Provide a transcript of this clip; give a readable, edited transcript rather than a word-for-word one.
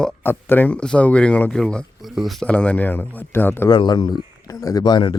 അത്രയും സൗകര്യങ്ങളൊക്കെയുള്ള ഒരു സ്ഥലം തന്നെയാണ്. വറ്റാത്ത വെള്ളമുണ്ട്. 2018.